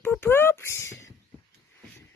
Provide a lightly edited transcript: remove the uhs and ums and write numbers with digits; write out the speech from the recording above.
Poops.